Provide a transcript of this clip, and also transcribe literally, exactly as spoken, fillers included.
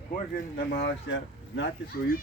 Кожен намагався знати свою.